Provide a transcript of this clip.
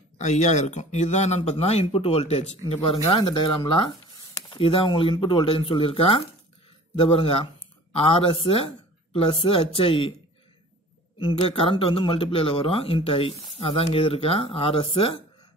ஐயா இருக்கும். இதுதான் என்னன்னு பார்த்தீங்கன்னா இன்புட் வோல்டேஜ். இங்கே பாருங்கள், இந்த டயக்ராமில் இதுதான் உங்களுக்கு இன்புட் வோல்டேஜ்னு சொல்லியிருக்கேன். இதை பாருங்கள், RS plus HI, இங்கே கரண்ட் வந்து மல்டிப்ளேல வரும் இன்ட் ஐ. அதான் இங்கே இருக்கேன் ஆர்எஸ்.